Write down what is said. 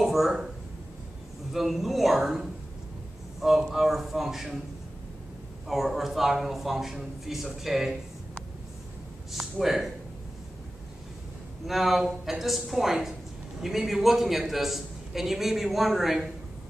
Over the norm of our function, our orthogonal function, phi sub k squared. Now, at this point, you may be looking at this and you may be wondering,